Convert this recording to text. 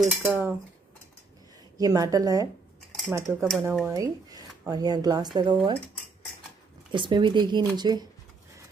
इसका ये मेटल है, मेटल का बना हुआ है और यहाँ ग्लास लगा हुआ है। इसमें भी देखिए नीचे।